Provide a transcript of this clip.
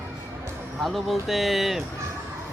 ভালো বলতে।